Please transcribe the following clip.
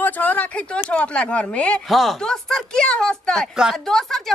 छौ रखैतो छौ अपना घर में। हाँ। दोसर किया हंसतै? आ दोसर जे।